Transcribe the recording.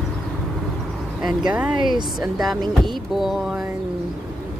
And guys, ang daming ibon.